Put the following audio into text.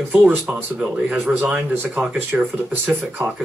Full responsibility, has resigned as the caucus chair for the Pacific Caucus.